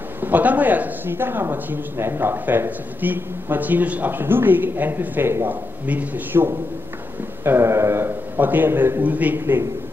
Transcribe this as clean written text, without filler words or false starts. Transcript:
Og der må jeg altså sige, der har Martinus en anden opfattelse, fordi Martinus absolut ikke anbefaler meditation og dermed udvikling.